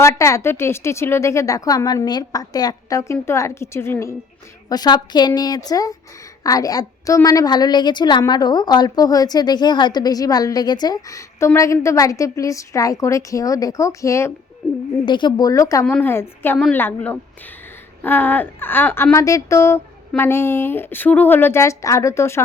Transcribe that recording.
খাবারটা এত টেস্টি ছিল দেখে দেখো আমার মেয়ের পাতে একটাও কিন্তু আর কিছুই নেই, ও সব খেয়ে নিয়েছে। আর এত মানে ভালো লেগেছিলো, আমারও অল্প হয়েছে দেখে হয়তো বেশি ভালো লেগেছে। তোমরা কিন্তু বাড়িতে প্লিজ ট্রাই করে খেয়েও দেখো, খেয়ে দেখে বললো কেমন হয়েছে, কেমন লাগলো। আমাদের তো মানে শুরু হলো জাস্ট, আরও তো।